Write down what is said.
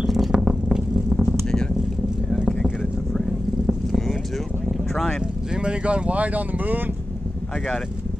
Can't get it? Yeah, I can't get it in the frame. The moon too? I'm trying. Has anybody gone wide on the moon? I got it.